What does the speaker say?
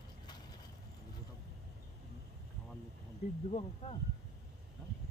খাবার লোক। দেবো কাকা।